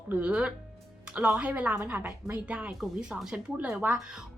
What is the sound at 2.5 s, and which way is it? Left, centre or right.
A woman's voice, centre.